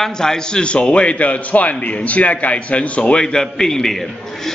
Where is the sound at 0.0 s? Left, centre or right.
Centre.